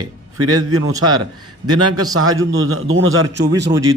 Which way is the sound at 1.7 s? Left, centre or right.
Right.